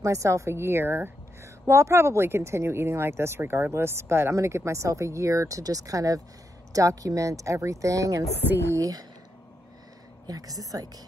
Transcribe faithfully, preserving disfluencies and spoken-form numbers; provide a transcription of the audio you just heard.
Myself a year. Well, I'll probably continue eating like this regardless, but I'm gonna give myself a year to just kind of document everything and see. Yeah, 'cause it's like